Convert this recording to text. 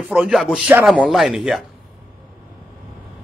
From you, I go share am online here.